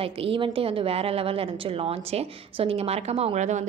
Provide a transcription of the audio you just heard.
Like ஈவெண்ட்டே வந்து வேறு லெவலில் இருந்துச்சு லான்ச்சே. ஸோ நீங்கள் மறக்காமல் அவங்களோட வந்து.